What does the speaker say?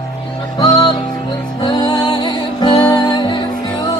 In the bottles with her perfume.